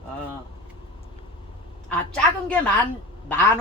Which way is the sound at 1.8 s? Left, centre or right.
Centre.